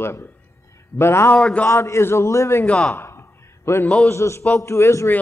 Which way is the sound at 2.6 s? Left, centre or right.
Centre.